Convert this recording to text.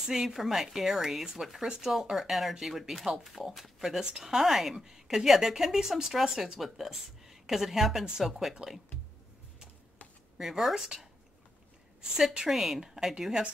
See for my Aries what crystal or energy would be helpful for this time. Because, yeah, there can be some stressors with this because it happens so quickly. Reversed. Citrine. I do have